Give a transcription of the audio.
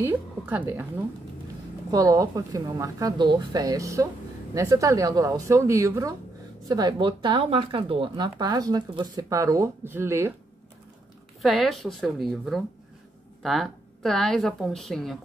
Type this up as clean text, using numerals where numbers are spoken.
O caderno, coloco aqui meu marcador, fecho, né? Você tá lendo lá o seu livro, você vai botar o marcador na página que você parou de ler, fecha o seu livro, tá? Traz a pontinha.